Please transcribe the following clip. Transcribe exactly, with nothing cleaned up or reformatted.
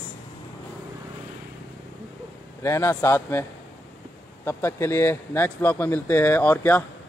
रहना साथ में। तब तक के लिए नेक्स्ट ब्लॉग में मिलते हैं। और क्या।